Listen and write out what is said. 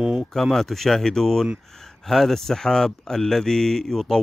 كما تشاهدون هذا السحاب الذي يطوق.